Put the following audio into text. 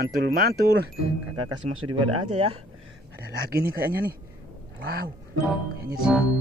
Mantul-mantul. Kakak kasih masuk di wadah aja ya. Ada lagi nih kayaknya nih. Wow, kayaknya sih.